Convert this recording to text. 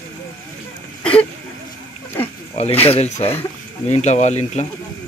వాళ్ళ ఇంట్లో తెలుసా? మీ ఇంట్లో వాళ్ళ ఇంట్లో?